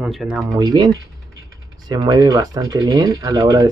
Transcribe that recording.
Funciona muy bien, se mueve bastante bien a la hora de